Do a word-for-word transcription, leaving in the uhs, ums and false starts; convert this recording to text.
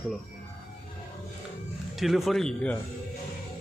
Delivery ya.